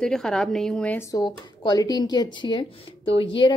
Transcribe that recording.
ख़राब नहीं हुए हैं, सो क्वालिटी इनकी अच्छी है। तो ये।